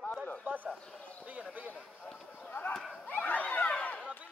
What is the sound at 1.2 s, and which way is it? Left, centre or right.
Speech, right.